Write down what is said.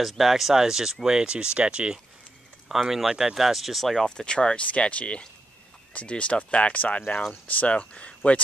His backside is just way too sketchy. I mean, like that's just like off the chart sketchy to do stuff backside down. So wait.